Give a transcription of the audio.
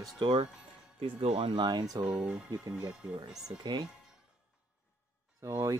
Store. Please go online so you can get yours, okay? So